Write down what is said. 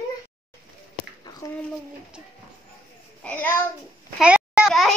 Ako nga mag-video. Hello. Hello guys.